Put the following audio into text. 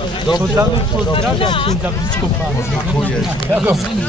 To Dobrze, pozdrawia księdza biskupa. Dziękuję.